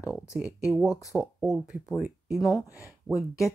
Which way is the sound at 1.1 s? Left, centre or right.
Centre.